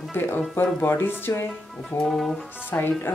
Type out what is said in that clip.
ऊपर बॉडीज़ जो है वो साइड।